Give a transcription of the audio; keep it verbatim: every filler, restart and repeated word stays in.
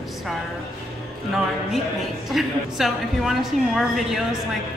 Star non-meat meat. So if you want to see more videos like